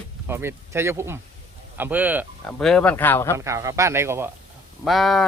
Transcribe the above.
พ่อมิตรชัยภูมิอำเภอ อำเภอบ้านข่าวครับ บ้านข่าวครับบ้านไหนก็พ่อ บ้า